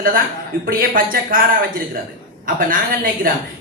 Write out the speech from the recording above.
தான் இப்படியே பச்சை காடா வச்சிருக்கிறது. அப்ப நாங்கள் நினைக்கிறோம்.